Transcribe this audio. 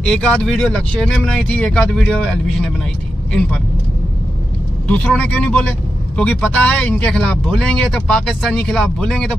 एक आध वीडियो लक्ष्य ने बनाई थी, एक आध वीडियो एलविश ने बनाई थी इन पर। दूसरों ने क्यों नहीं बोले? क्योंकि पता है इनके खिलाफ बोलेंगे तो, पाकिस्तानी खिलाफ बोलेंगे तो।